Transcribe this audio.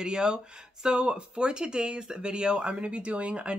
Video. So for today's video, I'm going to be doing